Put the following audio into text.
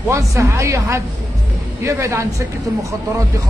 وانصح اي حد يبعد عن سكة المخدرات دي.